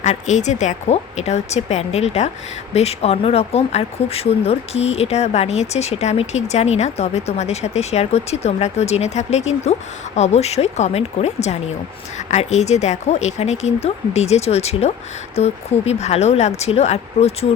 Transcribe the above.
আর এই যে দেখো, এটা হচ্ছে প্যান্ডেলটা, বেশ অন্যরকম আর খুব সুন্দর। কি এটা বানিয়েছে সেটা আমি ঠিক জানি না, তবে তোমাদের সাথে শেয়ার করছি। তোমরা কেউ জেনে থাকলে কিন্তু অবশ্যই কমেন্ট করে জানিও। আর এই যে দেখো, এখানে কিন্তু ডিজে চলছিল, তো খুবই ভালোও লাগছিল আর প্রচুর।